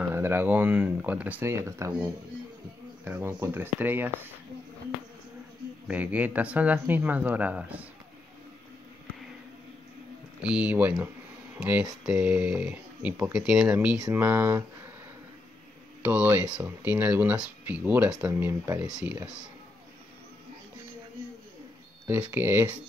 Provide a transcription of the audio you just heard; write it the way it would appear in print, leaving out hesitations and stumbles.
Dragón 4 estrellas, acá está Dragón 4 estrellas. Vegeta, son las mismas doradas. Y bueno, ¿y por qué tiene la misma? Todo eso. Tiene algunas figuras también parecidas. Es que